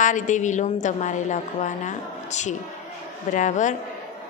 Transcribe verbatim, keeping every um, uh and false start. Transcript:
આ રીતે વિલોમ તમારે લખવાના છે, બરાબર?